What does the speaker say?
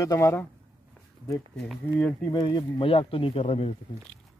तुम्हारा देखते हैं रियलिटी में ये मजाक तो नहीं कर रहा मेरे से।